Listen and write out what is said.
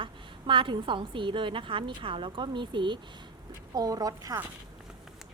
มาถึง 2 สีเลยนะคะ มีขาวแล้วก็มีสี โอรสค่ะ